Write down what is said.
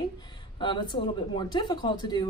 It's a little bit more difficult to do.